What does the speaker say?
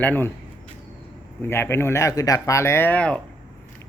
แล้วนู่น คุณยายไปนู่นแล้วคือดัดฟ้าแล้ว